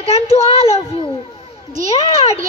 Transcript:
Welcome to all of you. Dear audience.